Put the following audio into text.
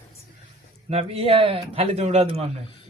না ইয়ে খালি তো উড়া দিব আপনি।